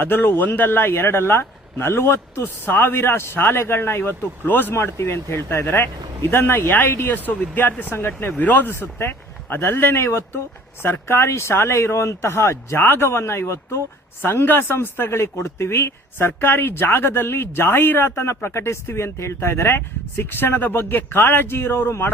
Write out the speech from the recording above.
ಅದರಲ್ಲೂ ಒಂದಲ್ಲ ಎರಡಲ್ಲ, 40,000 ಶಾಲೆಗಳನ್ನ ಇವತ್ತು ಕ್ಲೋಸ್ ಮಾಡ್ತೀವಿ ಅಂತ ಹೇಳ್ತಾ ಇದ್ದಾರೆ. ಇದನ್ನ AIDSO ವಿದ್ಯಾರ್ಥಿ ಸಂಘಟನೆ ವಿರೋಧಿಸುತ್ತೆ. ಅದಲ್ಲದೆ ಇವತ್ತು ಸರ್ಕಾರಿ ಶಾಲೆ ಇರುವಂತಹ ಜಾಗವನ್ನ ಇವತ್ತು ಸಂಘ ಸಂಸ್ಥೆಗಳಿಗೆ ಕೊಡ್ತೀವಿ, ಸರ್ಕಾರಿ ಜಾಗದಲ್ಲಿ ಜಾಹೀರಾತನ್ನ ಪ್ರಕಟಿಸ್ತೀವಿ ಅಂತ ಹೇಳ್ತಾ ಇದ್ದಾರೆ. ಶಿಕ್ಷಣದ ಬಗ್ಗೆ ಕಾಳಜಿ ಇರೋರು.